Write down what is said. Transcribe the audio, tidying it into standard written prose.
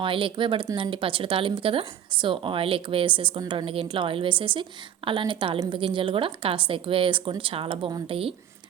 Oil ఎక్కువే పడుతుందండి, పచ్చడి తాలింపు కదా. సో ఆయిల్ ఎక్కువ వేసేసుకుని 2 గంటల ఆయిల్ వేసేసి, అలానే తాలింపు గింజలు కూడా కాస్త ఎక్కువే వేసుకొని చాలా బాగుంటాయి.